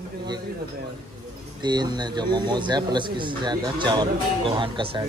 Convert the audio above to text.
ये 3 जो मोमोज है प्लस किसी ज़्यादा चावल गोहान का साइड।